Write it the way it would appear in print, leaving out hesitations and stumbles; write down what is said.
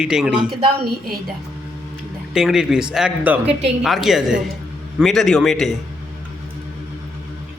টেংরি। আমাকে দাওনি, এই দেখো। টেংরির পিস একদম। তোকে টেংরি আর কি আছে? দেবো। মেটে দিও, মেটে।